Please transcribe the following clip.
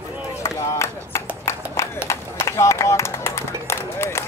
Nice job. Nice job, Walker.